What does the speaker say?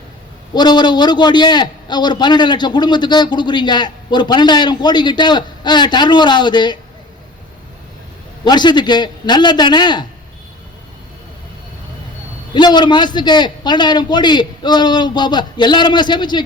ஒரு ஒரு ஒரு கோடியே ஒரு 12 லட்சம் குடும்பத்துக்கு கொடுக்குறீங்க. ஒரு 12,000 கோடி கிட்ட டர்ன் ஓவர் ஆகுது வருஷத்துக்கு. நல்லது தானே? இல்லை ஒரு மாசத்துக்கு 12,000 கோடி எல்லாருமே சேமிச்சு.